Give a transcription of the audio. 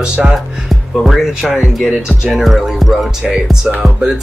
Shot, but we're gonna try and get it to generally rotate. So, but it's